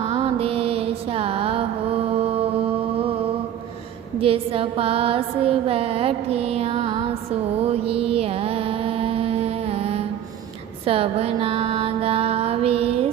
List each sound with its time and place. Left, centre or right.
0.0 s mantra: right
4.2 s a sound: right
7.7 s mantra: right
10.8 s music: right